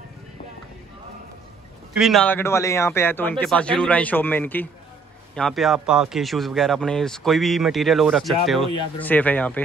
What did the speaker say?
भी नालागढ़ वाले यहाँ पे आए तो इनके पास जरूर आए शॉप में इनकी। यहाँ पे आप आके शूज़ वगैरह अपने कोई भी मटेरियल हो रख सकते हो, सेफ है यहाँ पे।